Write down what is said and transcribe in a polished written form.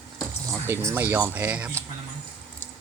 น้องตินไม่ยอมแพ้ครับ